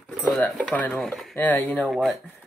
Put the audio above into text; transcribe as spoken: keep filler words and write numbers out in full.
Throw that final, yeah, you know what?